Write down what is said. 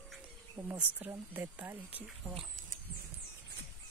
Vou mostrando o detalhe aqui, ó.